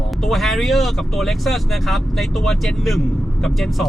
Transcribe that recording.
ตัว Harrier กับตัว Lexus นะครับ ในตัว Gen 1 กับ Gen